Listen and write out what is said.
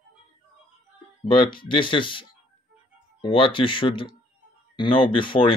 But this is what you should know before.